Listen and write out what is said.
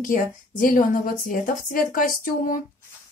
Зеленого цвета в цвет костюму.